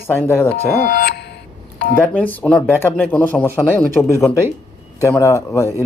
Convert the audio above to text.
Sign দেখা যাচ্ছে, হ্যাঁ, that means owner backup নিয়ে কোনো সমস্যা নেই, উনি 24 ঘন্টাই ক্যামেরা।